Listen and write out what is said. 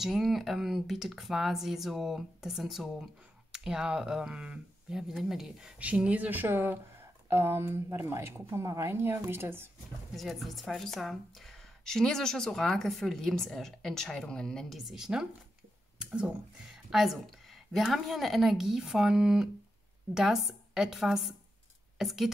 Jing bietet quasi so, das sind so, ja, wie nennt man die? Chinesische, warte mal, ich gucke noch mal rein hier, wie ich das, dass ich jetzt nichts Falsches sage. Chinesisches Orakel für Lebensentscheidungen nennen die sich, ne? So, also, wir haben hier eine Energie von, dass etwas, es geht